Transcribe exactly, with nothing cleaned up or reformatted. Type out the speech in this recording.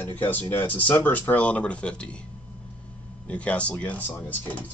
Newcastle United. It's a Sunburst parallel number to fifty. Newcastle again, Song S K.